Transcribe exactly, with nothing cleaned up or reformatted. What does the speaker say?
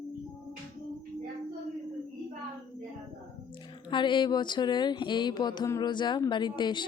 আর এই বছরের এই প্রথম রোজা বাড়িতে এসে।